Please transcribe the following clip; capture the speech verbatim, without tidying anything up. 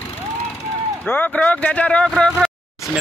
रोक रोक चाचा, रोक रोक रोक।